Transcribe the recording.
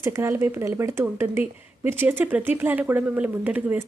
శిఖరాల వైపు నిలబెడుతూ ఉంటుంది. మీరు చేసే ప్రతి ప్లాన్ కూడా మిమ్మల్ని ముందడుగు వేస్తుంది.